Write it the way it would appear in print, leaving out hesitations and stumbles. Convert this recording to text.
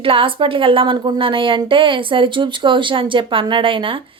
ఇట్లా హాస్పిటల్కి వెళ్దాం అనుకుంటున్నానయ్య అంటే సరే చూపించుకోవచ్చు అని చెప్పి అన్నాడు ఆయన.